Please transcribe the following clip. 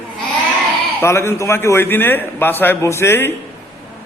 তাহলে কিন্তু তোমাকে ওই দিনে বাসায় বসেই।